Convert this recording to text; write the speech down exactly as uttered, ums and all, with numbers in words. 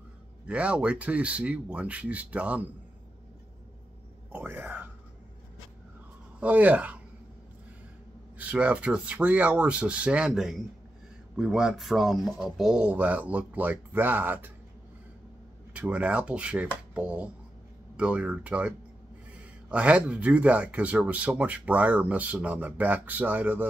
Yeah, wait till you see when she's done. Oh, yeah. Oh, yeah. So after three hours of sanding, we went from a bowl that looked like that to an apple-shaped bowl, billiard type. I had to do that 'cause there was so much briar missing on the back side of